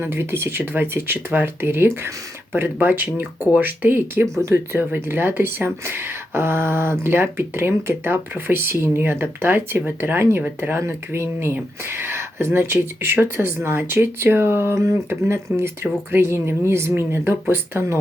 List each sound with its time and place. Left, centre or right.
0.0 s speech: right
4.8 s speech: right